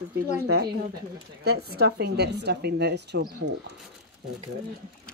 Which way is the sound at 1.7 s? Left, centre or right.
Right.